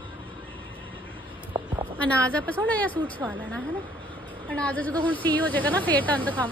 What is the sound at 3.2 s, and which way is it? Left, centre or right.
Speech, centre.